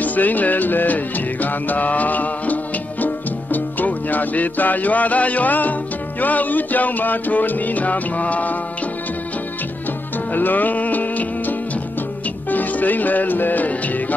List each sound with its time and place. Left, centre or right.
0.0 s music: left
10.3 s music: left